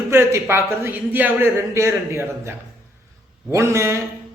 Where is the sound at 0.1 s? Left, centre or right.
Right.